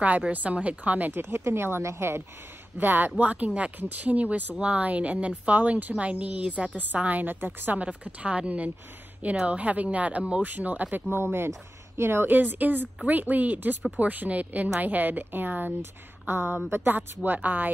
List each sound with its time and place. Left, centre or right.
0.3 s a woman's voice: right
1.3 s speech: right
2.8 s a woman's voice: right